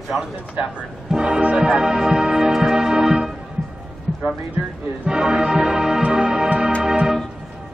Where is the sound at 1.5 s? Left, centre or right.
Centre.